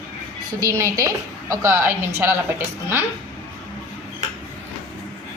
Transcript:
So దీన్ని అయితే ఒక 5 నిమిషాలు అలా పెట్టేసుకుందాం.